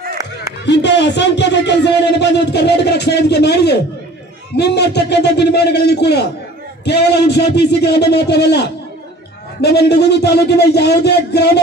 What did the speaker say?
ಇಂತಹ ಅಸಂಖ್ಯಾತ ಕೆಲಸವನ್ನು ಏನಪ್ಪಾ ಅಂದ್ರೆ ಕರ್ನಾಟಕ ರಕ್ಷಣಾ ವೇದಿಕೆ ಮಾಡಿದೆ. ಮುಂಬರ್ತಕ್ಕಂಥ ದಿನಮಾನಗಳಲ್ಲಿ ಕೂಡ ಕೇವಲ ಹುಣಸಾ PC ಗ್ರಾಮ ಮಾತ್ರವಲ್ಲ, ನಮ್ಮ ನಿಡಗುಂದಿ ತಾಲೂಕಿನ ಯಾವುದೇ ಗ್ರಾಮ.